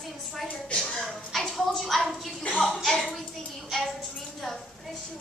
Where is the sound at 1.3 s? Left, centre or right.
Centre.